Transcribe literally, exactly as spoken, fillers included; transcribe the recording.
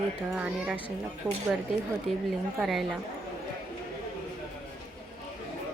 इथं आणि राशनला खूप गर्दी होती बिलिंग करायला.